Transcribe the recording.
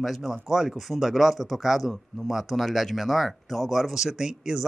Mais melancólico, o fundo da grota tocado numa tonalidade menor. Então agora você tem